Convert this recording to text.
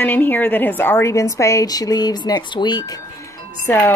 In here that has already been spayed. She leaves next week. So.